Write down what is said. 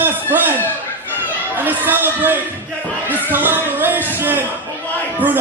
Best friend. And to celebrate this collaboration, Bruno.